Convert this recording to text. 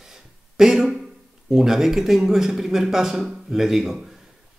Pero una vez que tengo ese primer paso, le digo,